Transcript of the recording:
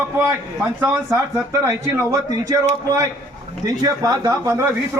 रुपये, 55, 60, 70, 80, 90, 300 रुपये, 305, 10, 15, 20.